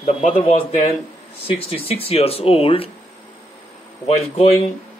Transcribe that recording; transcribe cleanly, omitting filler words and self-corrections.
The mother was then 66 years old. While going